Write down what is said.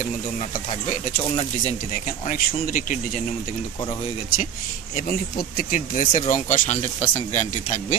এর মধ্যে ওড়নাটা থাকবে। এটা হচ্ছে ওড়নার ডিজাইনটি দেখেন, অনেক সুন্দর একটি ডিজাইনের মধ্যে কিন্তু করা হয়ে গেছে এবং কি প্রত্যেকটি ড্রেসের রং কস 100% গ্যারান্টি থাকবে।